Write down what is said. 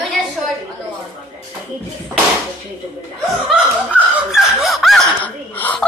Just show it on the wall.